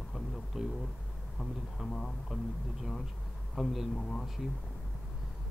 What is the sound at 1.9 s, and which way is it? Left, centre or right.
Speech, centre.